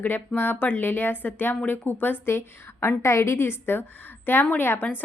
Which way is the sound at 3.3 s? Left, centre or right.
Left.